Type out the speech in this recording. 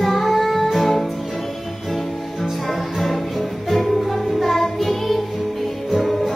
สักที ถ้าหากยังเป็นคนแบบนี้ไม่รู้